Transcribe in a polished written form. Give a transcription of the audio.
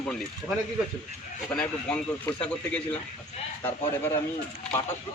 পণ্ডিত। ওখানে কি করছিল? ওখানে একটু বন পরিষ্কার করতে গিয়েছিলাম। তারপর এবার আমি পাটা।